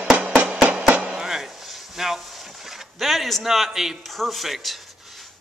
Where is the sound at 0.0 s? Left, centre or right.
Centre.